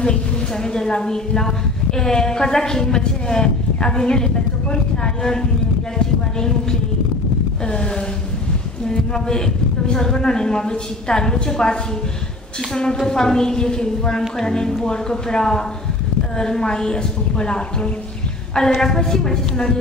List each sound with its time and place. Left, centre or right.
0.7 s a woman's voice: centre
7.6 s a woman's voice: left
13.0 s a woman's voice: centre
18.7 s a woman's voice: centre